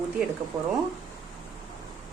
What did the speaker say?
ஊற்றி எடுக்க போகிறோம்.